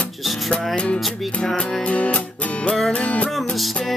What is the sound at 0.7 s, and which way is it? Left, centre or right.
Music, left.